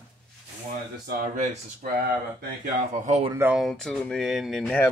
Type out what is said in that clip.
The ones that's already subscribed, I thank y'all for holding on to me and having.